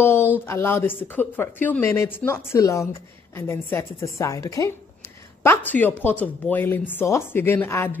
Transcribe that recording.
Salt, allow this to cook for a few minutes, not too long, and then set it aside, okay? Back to your pot of boiling sauce, you're going to add